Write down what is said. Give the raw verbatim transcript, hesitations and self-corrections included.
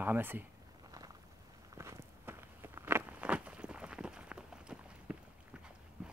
Ramasser.